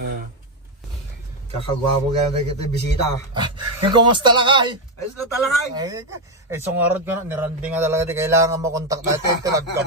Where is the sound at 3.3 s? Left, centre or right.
Centre.